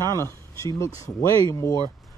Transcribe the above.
She looks way more